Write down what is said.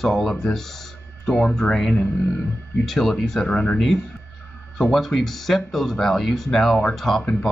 All of this storm drain and utilities that are underneath. So once we've set those values, now our top and